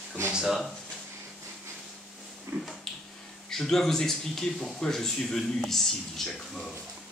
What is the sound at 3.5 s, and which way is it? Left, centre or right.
A man's voice, centre.